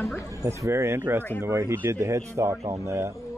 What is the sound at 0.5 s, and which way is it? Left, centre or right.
Speech, right.